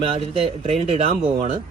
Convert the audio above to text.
ആദ്യത്തെ ട്രെയിനിട്ട് ഇടാൻ പോവാണ്.